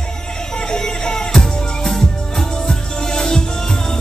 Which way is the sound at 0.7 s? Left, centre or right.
Left.